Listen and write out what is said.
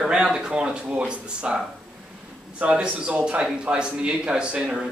Around the corner towards the sun. So this was all taking place in the EcoCentre